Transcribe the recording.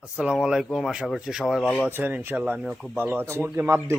আসসালামু আলাইকুম, আশা করছি সবাই ভালো আছেন। ইনশাআল্লাহ আমিও খুব ভালো আছি। মুরগি মাপ দিব।